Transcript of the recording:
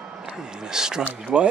In a strange way.